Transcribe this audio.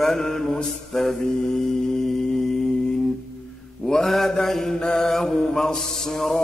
الْمُسْتَبِينَ. وَهَدَيْنَاهُمَا الصِّرَاطَ.